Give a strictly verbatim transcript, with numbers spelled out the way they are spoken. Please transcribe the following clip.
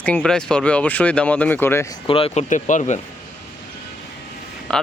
Asking price পড়বে, অবশ্যই দামাদামি করে ক্রয় করতে পারবেন। আর।